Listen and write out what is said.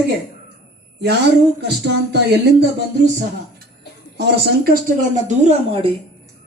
ಯಾರು ಕಷ್ಟ ಅಂತ ಎಲ್ಲಿಂದ ಬಂದರೂ ಸಹ ಅವರ ಸಂಕಷ್ಟಗಳನ್ನು ದೂರ ಮಾಡಿ.